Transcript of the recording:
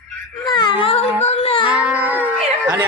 અને.